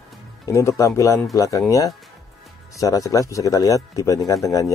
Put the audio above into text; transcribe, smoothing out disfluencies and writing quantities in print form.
Ini untuk tampilan belakangnya secara sekilas bisa kita lihat dibandingkan dengan